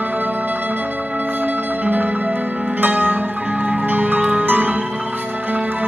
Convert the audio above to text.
(no speech)